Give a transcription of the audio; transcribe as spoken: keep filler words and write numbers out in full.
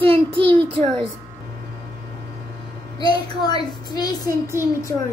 Centimeters. Record three centimeters.